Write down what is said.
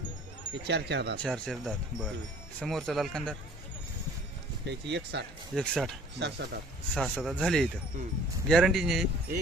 हे चार चार दात. चार चार दात, बरं. समोरचा लाल कंधार? त्याची 1.60. 1.60. सहा सहा दात. सहा सहा दात झाले इथं. गॅरंटी नाही.